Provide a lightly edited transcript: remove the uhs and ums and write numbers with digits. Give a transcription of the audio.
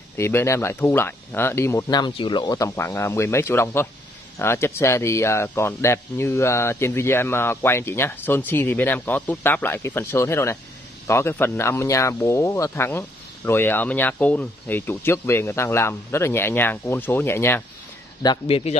Thì bên em lại thu lại. Đó, đi một năm chịu lỗ tầm khoảng mười mấy triệu đồng thôi. Đó, chất xe thì còn đẹp như trên video em quay anh chị nhá. Sơn xi thì bên em có tút táp lại cái phần sơn hết rồi này. Có cái phần âm nha bố thắng rồi âm nha côn thì chủ trước về người ta làm rất là nhẹ nhàng, côn số nhẹ nhàng. Đặc biệt cái